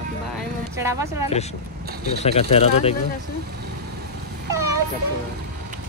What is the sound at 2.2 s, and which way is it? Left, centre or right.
Speech, left.